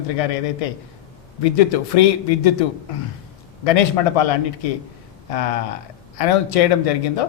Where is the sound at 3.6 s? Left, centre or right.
Left.